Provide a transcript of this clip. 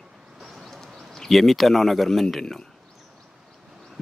የሚጠናው ነገር ምንድን ነው?